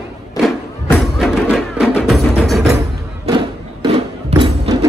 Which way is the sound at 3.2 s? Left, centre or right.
Centre.